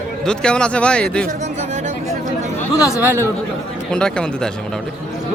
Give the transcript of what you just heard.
দুধ কেমন আছে ভাই? দুধ আছে ভাই, দুধ আছে। কোনটা কেমন দুধ আসে মোটামুটি?